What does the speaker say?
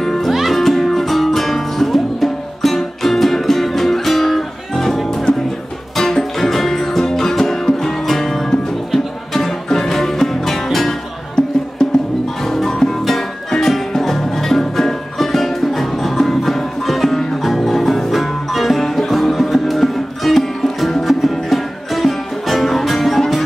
(no speech)